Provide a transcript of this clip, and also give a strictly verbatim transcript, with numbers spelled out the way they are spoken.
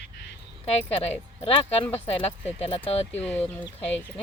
काय करायचं, राखान बसायला लागतंय त्याला, तेव्हा ती मग खायची नाही.